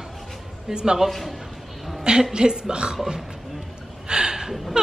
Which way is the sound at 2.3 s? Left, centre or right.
Right.